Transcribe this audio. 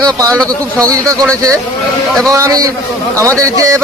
পাড়ার লোক খুব সহযোগিতা করেছে এবং আমি আমাদের যে।